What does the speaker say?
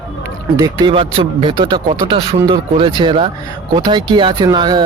দেখতেই পাচ্ছ ভেতরটা কতটা সুন্দর করেছে এরা, কোথায় কি আছে না।